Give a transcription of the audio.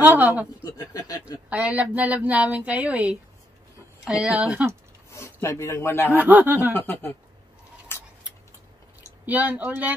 Kaya love na love namin kayo eh. Kaya, May pinagmanahan. Yun, ulit.